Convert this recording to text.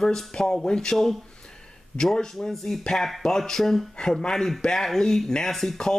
Paul Winchell, George Lindsay, Pat Buttram, Hermione Batley, Nancy